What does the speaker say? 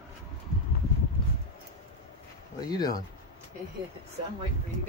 What are you doing? So I'm waiting for you.